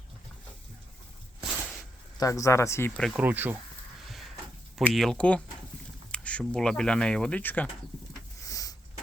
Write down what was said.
Так, зараз їй прикручу поїлку, щоб була біля неї водичка.